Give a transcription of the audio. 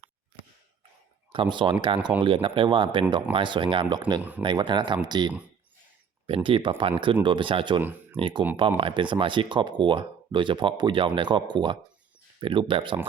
คำสอนการครองเรือนนับได้ว่าเป็นดอกไม้สวยงามดอกหนึ่งในวัฒนธรรมจีน เป็นที่ประพันธ์ขึ้นโดยประชาชน มีกลุ่มเป้าหมายเป็นสมาชิกครอบครัว โดยเฉพาะผู้เยาว์ในครอบครัว เป็นรูปแบบสำ